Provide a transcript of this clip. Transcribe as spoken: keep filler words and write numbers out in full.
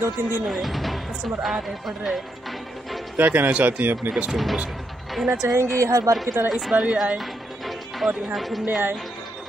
दो तीन दिन हुए, कस्टमर आ रहे, बढ़ रहे। क्या कहना चाहती हैं अपने कस्टमरों से? कहना चाहेंगे हर बार की तरह इस बार भी आए और यहाँ घूमने आए।